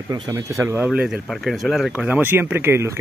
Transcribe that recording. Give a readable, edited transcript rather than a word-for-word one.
Con nuestra mente saludable del Parque Venezuela. Recordamos siempre que los que